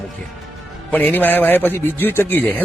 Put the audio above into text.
મૂકીએ, પણ એની Y Y પછી બીજું ચગી જાય.